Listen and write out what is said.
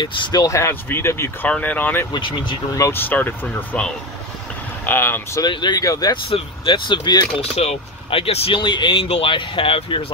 It still has VW CarNet on it, which means you can remote start it from your phone. So there you go. That's the vehicle. So I guess the only angle I have here is